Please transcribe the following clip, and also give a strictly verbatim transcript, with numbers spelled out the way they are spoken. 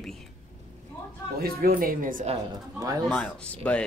Well, his real name is uh Miles. Miles, but.